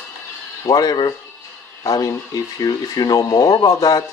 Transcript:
Whatever. I mean, if you know more about that,